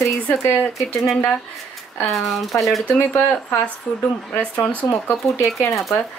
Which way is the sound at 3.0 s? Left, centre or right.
Left.